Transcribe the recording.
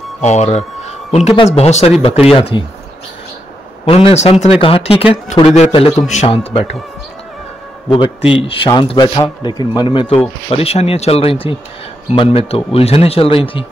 और उनके पास बहुत सारी बकरियां थीं। उन्होंने, संत ने कहा, ठीक है, थोड़ी देर पहले तुम शांत बैठो। वो व्यक्ति शांत बैठा, लेकिन मन में तो परेशानियां चल रही थीं, मन में तो उलझनें चल रही थीं।